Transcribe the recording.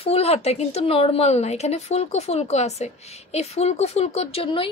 ফুল হাতা কিন্তু নর্মাল না, এখানে ফুলকো ফুলকো আছে। এই ফুলকো ফুলকোর জন্যই।